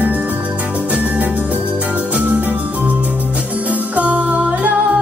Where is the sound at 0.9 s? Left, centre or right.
Right.